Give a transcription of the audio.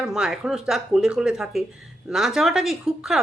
মা এখনও তার কোলে কোলে থাকে, না যাওয়াটা কি খুব খারাপ?